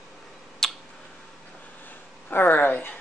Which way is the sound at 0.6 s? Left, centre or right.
Centre.